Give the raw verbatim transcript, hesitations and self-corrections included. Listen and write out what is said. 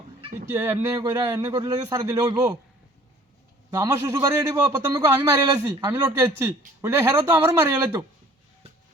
কি এমনি কইরা এমনি করলে সার দিলে হইব? তো আমার শ্বশুর বাড়ি এটি প্রথমে কয় আমি মারিয়ে লাইছি, আমি লটকে যাচ্ছি, বলে হেরা তো আমার মারিয়ে লাইতো।